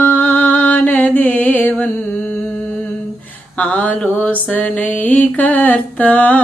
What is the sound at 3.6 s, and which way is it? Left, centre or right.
Mantra, left.